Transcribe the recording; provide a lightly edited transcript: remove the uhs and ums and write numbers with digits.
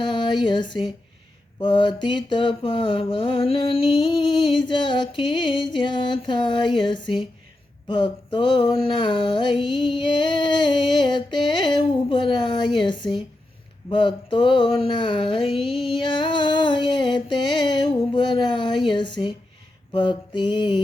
થાય છે. પતિત પાવનની ઝાંખી જ્યાં થાય છે. ભક્તોના હૈયે તે ઉભરાય છે. ભક્તોના હૈયા તે ઉભરાય છે. ભક્તિ.